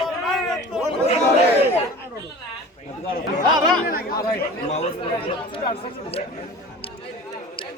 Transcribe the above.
నాయకత్వం.